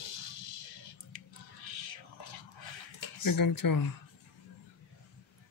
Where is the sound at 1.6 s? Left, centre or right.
Left.